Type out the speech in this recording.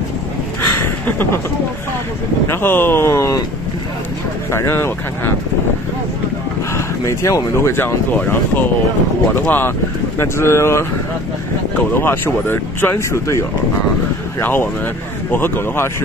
然后，反正我看看，每天我们都会这样做。然后我的话，那只狗的话是我的专属队友啊。然后我和狗的话是。